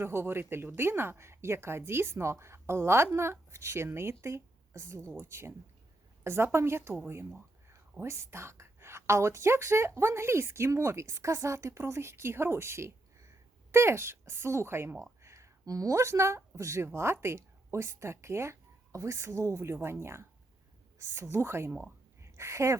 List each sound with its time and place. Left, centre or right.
0.0 s a woman's voice: right